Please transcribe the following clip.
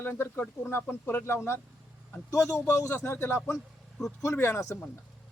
नंतर कट करून आपण परत लावणार आणि तो जो उभा ऊस असणार त्याला आपण फ्रुटफुल बियाणं असं म्हणणार.